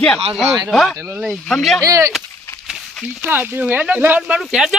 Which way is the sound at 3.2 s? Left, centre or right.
Right.